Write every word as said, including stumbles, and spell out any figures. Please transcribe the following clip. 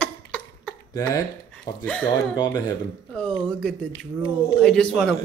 Dad, I've just died and gone to heaven. Oh, look at the drool. I just want to.